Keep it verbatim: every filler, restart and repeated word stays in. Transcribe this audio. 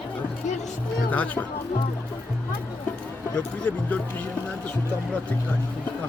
Görüşmüyor. Haç var. Köprüyü de bin dört yüz yirmilerde Sultan Murat tekrar yıkıldıktan